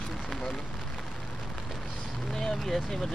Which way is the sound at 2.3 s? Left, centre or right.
Centre.